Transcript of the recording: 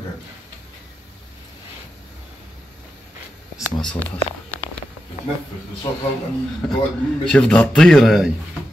اسمع صوتها. بتنفخ صوتها. شفت هتطير هاي.